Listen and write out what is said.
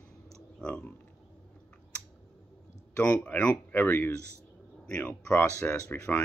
I don't ever use, you know, processed, refined.